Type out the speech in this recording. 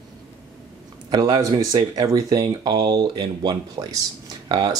It allows me to save everything all in one place.